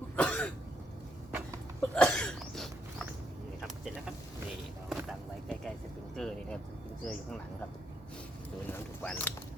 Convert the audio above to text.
นี่ครับเสร็จแล้วครับนี่เราตั้งไว้ใกล้ๆสปริงเกอร์นี่ครับสปริงเกอร์อยู่ข้างหลังครับ ดูน้ำทุกวัน